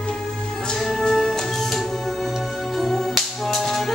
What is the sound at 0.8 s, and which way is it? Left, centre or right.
Music, centre.